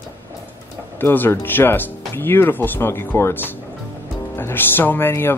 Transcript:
Those are just beautiful smoky quartz. And there's so many of